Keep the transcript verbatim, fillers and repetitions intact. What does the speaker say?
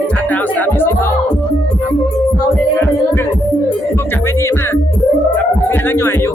ทัดดาวสตาร์มิวสิคลครับ เอาเร็วๆ เพิ่งลงจากเวทีมา ครับเพื่อนนั่งย่อยอยู่.